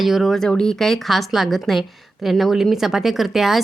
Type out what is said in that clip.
भाजीबरोबर एवढी काही खास लागत नाही. तर यांना बोलले मी चपात्या करते आज.